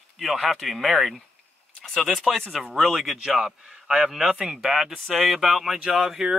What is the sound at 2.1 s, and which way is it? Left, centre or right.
Speech, centre.